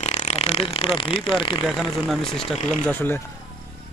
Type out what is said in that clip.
আপনাদের পুরো ভিউটা আর কি দেখানোর জন্য আমি চেষ্টা করলাম যে আসলে।